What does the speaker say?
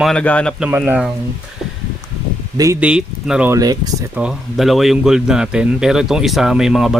Mga naghahanap naman ng day date na Rolex, ito, dalawa yung gold natin. Pero itong isa may mga